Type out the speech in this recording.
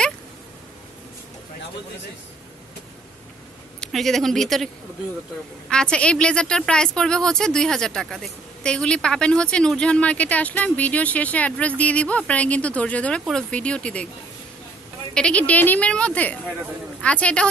এই যে দেখুন ভিতরে। আচ্ছা, এই ব্লেজারটার প্রাইস পড়বে হচ্ছে 2000 টাকা। দেখুন, তো এগুলি পাবেন হচ্ছে নূরজাহান মার্কেটে আসলে। আমি ভিডিও শেষে অ্যাড্রেস দিয়ে দিব, আপনারা কিন্তু ধৈর্য ধরে পুরো ভিডিওটি দেখবেন। এটা কি ডেনিমের মধ্যে? আচ্ছা, এটা।